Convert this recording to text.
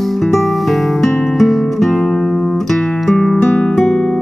(no speech)